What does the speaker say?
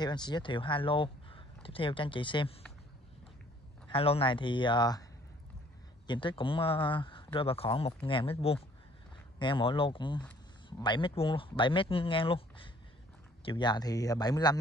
Em sẽ giới thiệu hai lô tiếp theo cho anh chị xem. Hai lô này thì diện tích cũng rơi vào khoảng 1.000 m², ngang mỗi lô cũng 7 m² luôn, 7 m ngang luôn. Chiều dài thì 75.